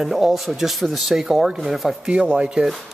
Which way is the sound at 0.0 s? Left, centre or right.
Centre.